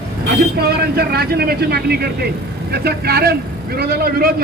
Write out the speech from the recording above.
अजित पवारांच्या राजीनाम्याची मागणी करते. त्याचं कारण विरोधाला विरोध.